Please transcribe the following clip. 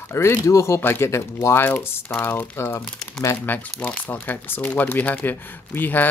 I really do hope I get that wild style, Mad Max Wyldstyle character. So what do we have here? We